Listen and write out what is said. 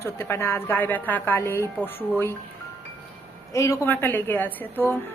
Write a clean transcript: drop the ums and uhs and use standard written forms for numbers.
চড়তে পারে না, আজ গায়ে ব্যথা, কাল এই পরশু ওই, এইরকম একটা লেগে আছে। তো।